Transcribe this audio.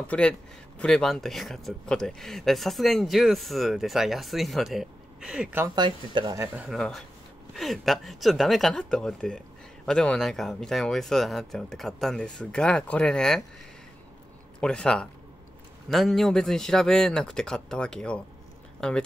プレ版というかことで。さすがにジュースでさ、安いので、乾杯って言ったら、ちょっとダメかなと思って。まあ、でもなんか見た目美味しそうだなって思って買ったんですが、これね、俺さ、何にも別に調べなくて買ったわけよ。別